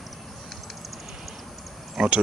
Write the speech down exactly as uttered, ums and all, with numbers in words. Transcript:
Auto.